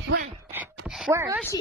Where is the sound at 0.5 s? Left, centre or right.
Centre.